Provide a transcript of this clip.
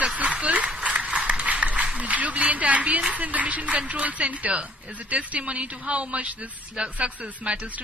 Successful. The jubilant ambience in the Mission Control Center is a testimony to how much this success matters to